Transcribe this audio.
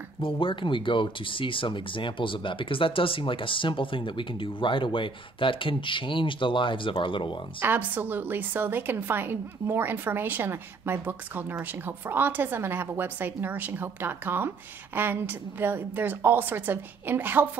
Well, where can we go to see some examples of that? Because that does seem like a simple thing that we can do right away that can change the lives of our little ones. Absolutely. So they can find more information. My book's called Nourishing Hope for Autism, and I have a website, nourishinghope.com. And there's all sorts of helpful